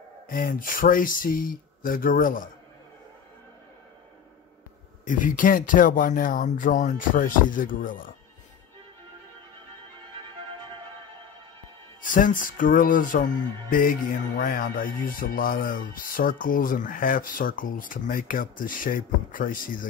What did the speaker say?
And Tracy the gorilla. If you can't tell by now, I'm drawing Tracy the gorilla. Since gorillas are big and round, I used a lot of circles and half circles to make up the shape of Tracy the